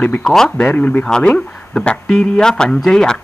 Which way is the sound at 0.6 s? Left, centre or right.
Left.